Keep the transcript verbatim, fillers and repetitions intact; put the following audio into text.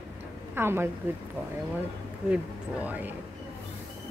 আমার good boy, আমার good boy.